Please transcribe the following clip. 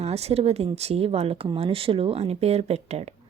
ఆశీర్వదించి వాళ్లకు మనుషులు అని పేరు పెట్టాడు.